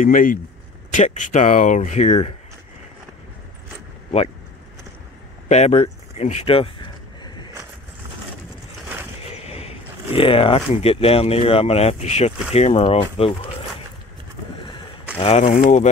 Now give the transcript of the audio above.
They made textiles here, like fabric and stuff. Yeah, I can get down there. I'm gonna have to shut the camera off though. I don't know about.